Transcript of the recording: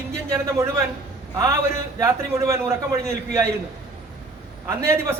Indian ജനത മുഴുവൻ ആ ഒരു രാത്രി മുഴുവൻ ഉറക്കമൊഴിഞ്ഞു നിൽക്കുകയായിരുന്നു. അന്നേ ദിവസം.